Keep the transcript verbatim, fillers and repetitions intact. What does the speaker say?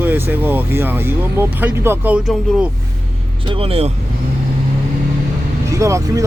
새거 그냥 이거 뭐 팔기도 아까울 정도로 새 거네요. 기가 막힙니다.